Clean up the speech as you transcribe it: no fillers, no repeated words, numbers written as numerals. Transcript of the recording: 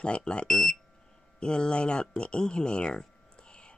Light button, you would light up the incubator.